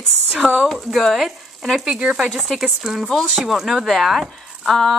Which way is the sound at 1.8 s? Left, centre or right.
Centre.